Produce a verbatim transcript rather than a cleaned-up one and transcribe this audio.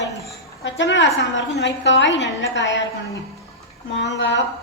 பச்சை மிளகா சாம்பாருக்கு இந்த மாதிரி காய் நல்ல காயாக இருக்கணுங்க. மாங்காய்.